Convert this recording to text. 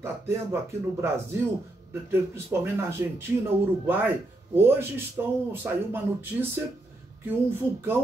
Está tendo aqui no Brasil, principalmente na Argentina, Uruguai. Hoje saiu uma notícia que um vulcão